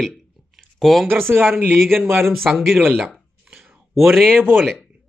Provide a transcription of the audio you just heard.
കോൺഗ്രസ്സുകാരും ലീഗന്മാരും സംഘികളെല്ലാം ഒരേപോലെ.